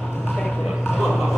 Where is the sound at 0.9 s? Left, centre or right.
Centre.